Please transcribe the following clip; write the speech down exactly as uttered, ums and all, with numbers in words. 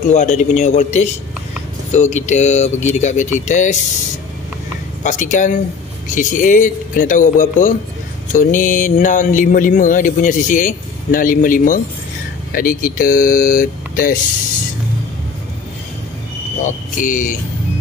Keluar dah dia punya voltage. So kita pergi dekat battery test. Pastikan C C A kena tahu berapa. So ni enam lima lima dia punya C C A, enam lima lima. Jadi kita test. Okey.